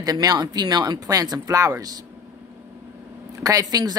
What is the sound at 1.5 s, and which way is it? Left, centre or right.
Speech, right.